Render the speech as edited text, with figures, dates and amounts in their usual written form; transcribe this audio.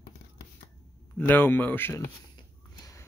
No motion.